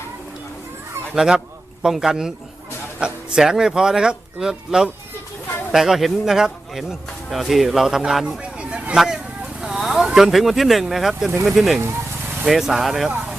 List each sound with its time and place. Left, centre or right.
1.1 s speech: centre
8.5 s a sound: centre
10.2 s speech: centre